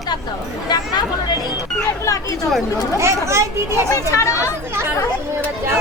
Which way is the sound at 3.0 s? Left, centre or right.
Right.